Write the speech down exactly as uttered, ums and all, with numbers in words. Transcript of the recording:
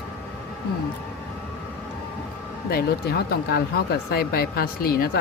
อืม ได้รสที่เราต้องการเราก็ใส่ใบพาสลีย์นะจ๊ะ。